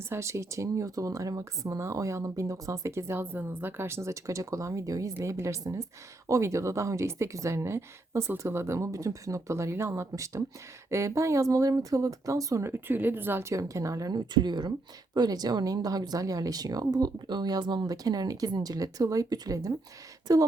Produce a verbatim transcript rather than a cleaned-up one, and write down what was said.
Her şey için YouTube'un arama kısmına Oya Hanım bin doksan sekiz yazdığınızda karşınıza çıkacak olan videoyu izleyebilirsiniz. O videoda daha önce istek üzerine nasıl tığladığımı bütün püf noktalarıyla anlatmıştım. Ben yazmalarımı tığladıktan sonra ütüyle düzeltiyorum, kenarlarını ütülüyorum. Böylece örneğim daha güzel yerleşiyor. Bu yazmamın da kenarını iki zincirle tığlayıp ütüledim. Tığlama